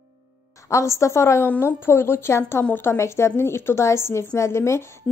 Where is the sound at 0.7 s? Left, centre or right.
Left.